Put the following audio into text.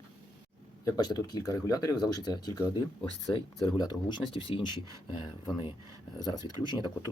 Як бачите, тут кілька регуляторів, залишиться тільки один, ось цей, це регулятор гучності, всі інші вони зараз відключені. Так от тут.